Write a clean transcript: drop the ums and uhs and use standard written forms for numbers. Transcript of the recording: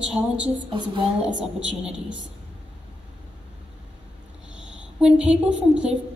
Challenges as well as opportunities. When people from